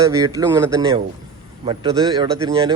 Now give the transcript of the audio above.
വീട്ടിലും ഇങ്ങനെ തന്നെയാവും. മറ്റത് എവിടെ തിരിഞ്ഞാലും.